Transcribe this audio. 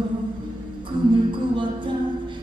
꿈을 꾸었다.